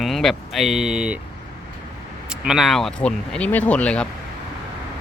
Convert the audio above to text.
แบบไอ้ มะนาวอ่ะทนไอ้นี่ไม่ทนเลยครับ